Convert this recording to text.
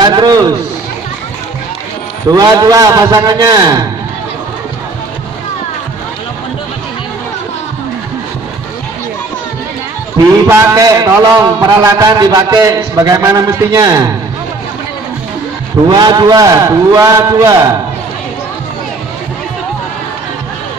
Terus. Dua-dua pasangannya. Dipakai, tolong peralatan dipakai sebagaimana mestinya. Dua-dua, dua-dua.